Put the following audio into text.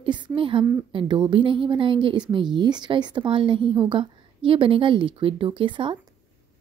इसमें हम डो भी नहीं बनाएंगे, इसमें यीस्ट का इस्तेमाल नहीं होगा, ये बनेगा लिक्विड डो के साथ।